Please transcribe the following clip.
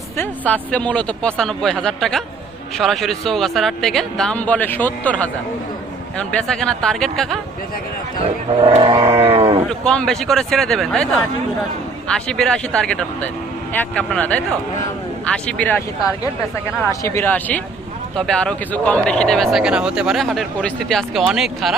চাচ্ছে মূলত 95,000 টাকা। সরাসরি চৌগাছার হাট থেকে দাম বলে 70,000। এখন বেচা কেনা টার্গেট কাকা একটু কম বেশি করে ছেড়ে দেবেন, তাই তো? 80-82 টার্গেট আপনাদের এক আপনারা, তাই তো? 80-82 টার্গেট, বেচা কেনার 80-82। তবে আরো কিছু কম বেশিতে বেচা কেনা হতে পারে। হাটের পরিস্থিতি আজকে অনেক খারাপ।